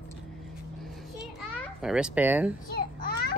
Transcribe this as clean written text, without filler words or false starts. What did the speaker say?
My wristband.